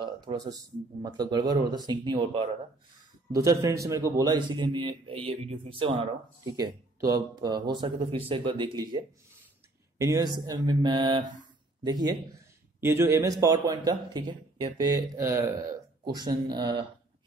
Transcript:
थोड़ा सा मतलब गड़बड़ हो रहा था, सिंक नहीं हो पा रहा था। दो चार फ्रेंड्स ने मेरे को बोला, इसीलिए मैं ये वीडियो फिर से बना रहा हूँ, ठीक है। तो अब हो सके तो फिर से एक बार देख लीजिए। एनीवेज, मैं देखिए ये जो MS power point का, ठीक है, यहाँ पे क्वेश्चन।